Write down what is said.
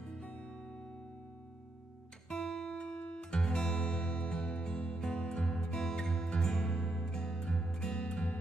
(no speech)